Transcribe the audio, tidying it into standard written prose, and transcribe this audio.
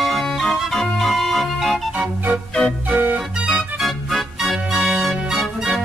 (no speech)